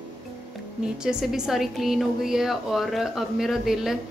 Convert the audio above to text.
नीचे से भी सारी क्लीन हो गई है और अब मेरा दिल है।